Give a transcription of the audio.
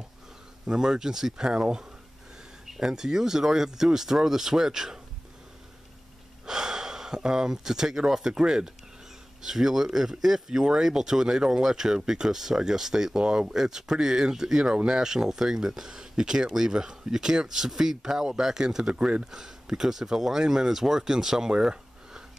An emergency panel. And to use it, all you have to do is throw the switch to take it off the grid. So if you were able to, and they don't let you, because I guess state law, it's pretty, you know, national thing that you can't feed power back into the grid, because if a lineman is working somewhere